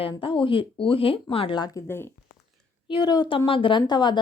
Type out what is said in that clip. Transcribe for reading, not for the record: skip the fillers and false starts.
ಅಂತ ಊಹೆ ಮಾಡಲಾಗಿದೆ. ಇವರು ತಮ್ಮ ಗ್ರಂಥವಾದ.